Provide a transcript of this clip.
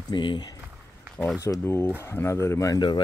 Me also do another reminder.